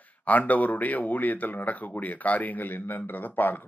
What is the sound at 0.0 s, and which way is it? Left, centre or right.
Speech, left.